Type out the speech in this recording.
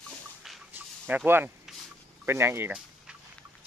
แม่ควร เป็นหยังอีกนะ